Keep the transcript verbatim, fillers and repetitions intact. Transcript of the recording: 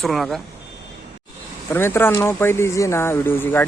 विसरू नका. तर मित्रांनो, पहिली जी ना व्हिडिओची गाडी.